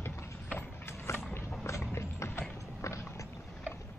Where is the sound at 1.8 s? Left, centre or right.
Left.